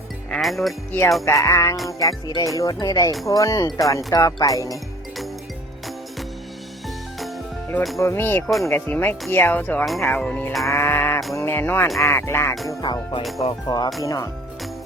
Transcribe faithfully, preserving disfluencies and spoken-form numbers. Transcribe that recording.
หารถเกี่ยวกะอ่างจักสิได้รถให้ได้คนตอนต่อไปนี่ รถบ่มีคนก็สิมาเกี่ยวสองเท่านี่ล่ะเพิ่งแน่นอนอากลากอยู่เขาข่อยกอขอพี่น้อง